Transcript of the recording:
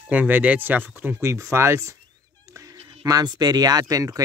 Cum vedeți, a făcut un cuib fals. M-am speriat pentru că